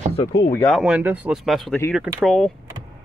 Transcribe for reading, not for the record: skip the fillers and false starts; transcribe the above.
So cool, we got windows. Let's mess with the heater control.